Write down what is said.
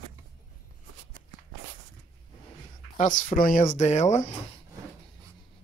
As fronhas dela.